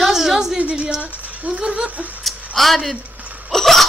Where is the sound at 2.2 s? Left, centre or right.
Centre.